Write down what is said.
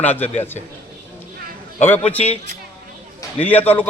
હાજર રહ્યા છે. હવે પછી લીલિયા તાલુકા.